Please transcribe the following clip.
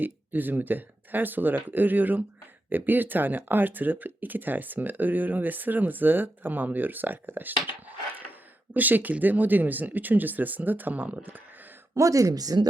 Düzümü de ters olarak örüyorum ve bir tane artırıp iki tersimi örüyorum ve sıramızı tamamlıyoruz arkadaşlar. Bu şekilde modelimizin 3. sırasında tamamladık. Modelimizin